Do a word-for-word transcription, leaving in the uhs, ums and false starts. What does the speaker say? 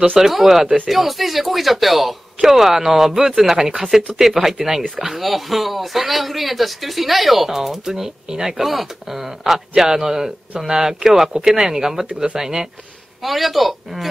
とそれっぽかったですよ。今日もステージでこけちゃったよ。今日はあの、ブーツの中にカセットテープ入ってないんですか？もう、そんな古いネタ知ってる人いないよ。あ、本当にいないかな。うん。うん。あ、じゃあ、あの、そんな、今日はこけないように頑張ってくださいね。ありがとう。うん。今